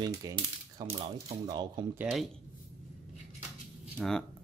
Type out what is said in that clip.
Nguyên kiện không lỗi, không độ, không chế. Đó.